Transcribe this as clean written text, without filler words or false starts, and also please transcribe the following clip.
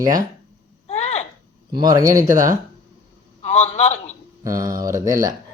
ഇല്ല, ഉമ്മ ഉറങ്ങി എണീറ്റതാ. ഉമ്മ ഒന്നുറങ്ങി. ആ, വെറുതെ അല്ല.